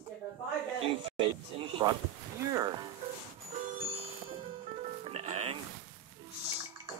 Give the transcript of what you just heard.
Making face in front here. An angry face.